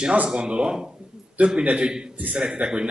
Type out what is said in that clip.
Én azt gondolom, tök mindegy, hogy ti szeretitek, vagy